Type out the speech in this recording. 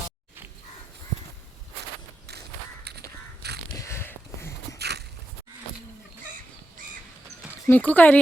Miku.